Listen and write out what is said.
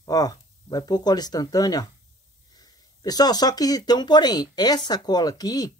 Ó, vai pôr cola instantânea, ó. Pessoal, só que tem um porém. Essa cola aqui,